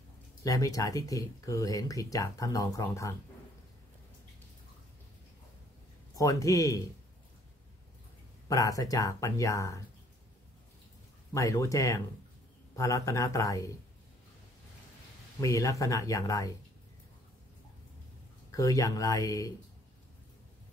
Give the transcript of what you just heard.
และมิจฉาทิฏฐิคือเห็นผิดจากทำนองครองธรรม คนที่ ปราศจากปัญญา ไม่รู้แจ้ง พระรัตนตรัย มีลักษณะอย่างไร คืออย่างไร